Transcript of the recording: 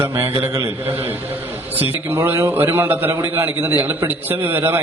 മേഖലകളിൽ ഒരു മണ്ടത്തരം കൂടി കാണിക്കുന്നുണ്ട്. ഞങ്ങൾ പിടിച്ച വിവരം.